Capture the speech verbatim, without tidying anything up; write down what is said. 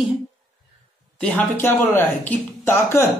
है। तो यहाँ पे क्या बोल रहा है कि ताकत।